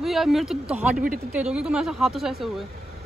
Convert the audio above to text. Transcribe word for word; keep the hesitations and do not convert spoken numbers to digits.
यार मेरे तो हार्ट बीट इतनी तेज होगी तो मैं ऐसे हाथों से ऐसे हुए।